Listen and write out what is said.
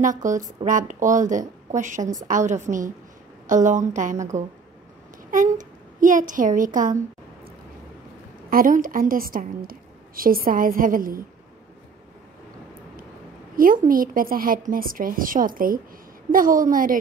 Knuckles rapped all the questions out of me a long time ago. And yet here we come. I don't understand, she sighs heavily. You'll meet with the headmistress shortly. The whole murder